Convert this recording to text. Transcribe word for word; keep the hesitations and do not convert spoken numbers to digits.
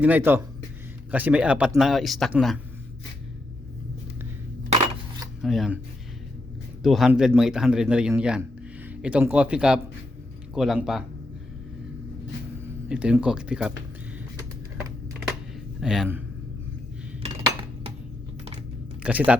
Na ito. Kasi may apat na stock na. Ayan. two hundred, mga eight hundred na rin yan. Itong coffee cup, kulang pa. Ito yung coffee cup. Ayan. Kasi.